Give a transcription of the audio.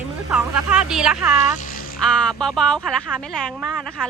มือสองสภาพดีราคา เบาๆค่ะราคาไม่แรงมากนะคะ